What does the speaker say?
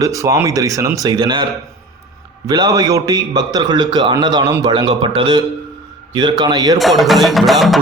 சுவாமி தரிசனம் செய்தனர். விழாவையொட்டி பக்தர்களுக்கு அன்னதானம் வழங்கப்பட்டது. இதற்கான ஏற்பாடுகளை விழா.